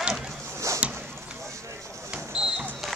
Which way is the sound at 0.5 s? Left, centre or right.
Right.